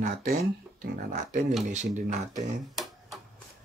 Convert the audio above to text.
Natin. Tingnan natin, linisin din natin.